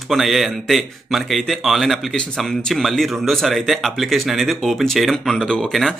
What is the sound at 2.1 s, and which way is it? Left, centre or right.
Speech, centre.